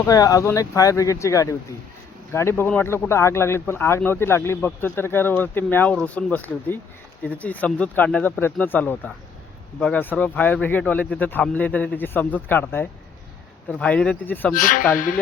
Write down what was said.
काय अजून एक फायर ब्रिगेडची गाडी होती. गाडी बघून वाटलं कुठं आग लागली, पण आग नव्हती लागली. बघतो तर काय वरती म्याव रुसून बसली होती. तिची समजूत काढण्याचा प्रयत्न चालू होता. बघा, सर्व फायर ब्रिगेडवाले तिथे थांबले तरी तिची समजूत काढताय. तर फायनली तिची समजूत काढलेली.